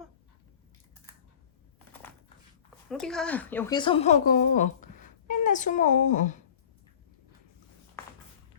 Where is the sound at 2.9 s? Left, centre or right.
Centre.